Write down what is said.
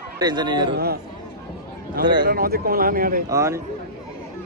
हुन्छ नि यिनीहरू। अनि।